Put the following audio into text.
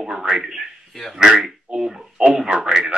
Overrated. Yeah. Very overrated.